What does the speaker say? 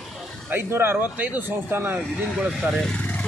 565 ಸಂಸ್ಥಾನ ವಿಲೀನಗೊಳಿಸ್ತಾರೆ.